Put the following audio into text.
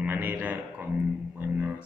Manera, con buenas.